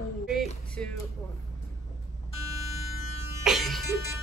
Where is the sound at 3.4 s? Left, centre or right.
Centre.